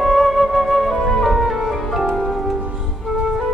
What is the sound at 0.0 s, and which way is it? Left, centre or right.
Music, centre.